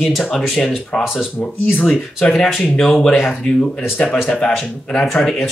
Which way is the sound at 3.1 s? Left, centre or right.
Centre.